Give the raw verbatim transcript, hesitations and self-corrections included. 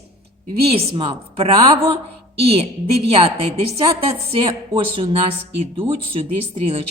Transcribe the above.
Вісьма вправо і дев'ята і десята – це ось у нас ідуть сюди стрілочки.